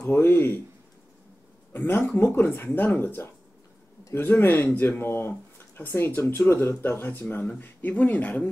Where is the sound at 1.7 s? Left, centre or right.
Left.